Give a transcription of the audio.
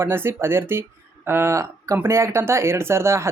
Partnership. ಅದೇ ರೀತಿ company act ಅಂತ 2000.